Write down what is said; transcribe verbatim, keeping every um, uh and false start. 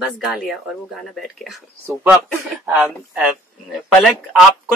बस गा लिया और वो गाना बैठ गया। सुपर। पलक, आपको।